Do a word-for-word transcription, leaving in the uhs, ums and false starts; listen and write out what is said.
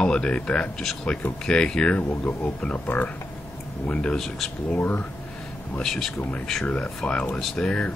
Validate that. Just click OK here. We'll go open up our Windows Explorer. Let's just go make sure that file is there.